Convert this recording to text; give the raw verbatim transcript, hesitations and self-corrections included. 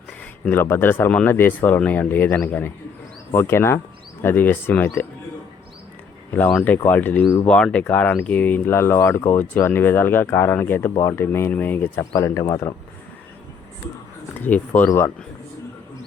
ఇందులో భద్రాచలం ఉన్నాయి, దేశవాళీ ఉన్నాయండి ఏదైనా కానీ. ఓకేనా? అది విషయం అయితే. ఇలా ఉంటాయి క్వాలిటీలు, ఇవి బాగుంటాయి కారానికి, ఇంట్లో వాడుకోవచ్చు అన్ని విధాలుగా. కారానికి అయితే బాగుంటాయి. మెయిన్ మెయిన్గా చెప్పాలంటే మాత్రం three four one.